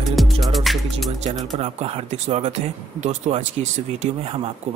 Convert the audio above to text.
घरेलू उपचार और सुखी जीवन चैनल पर आपका हार्दिक स्वागत है। दोस्तों, आज की इस वीडियो में हम आपको